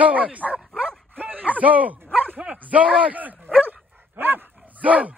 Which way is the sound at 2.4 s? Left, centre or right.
Right.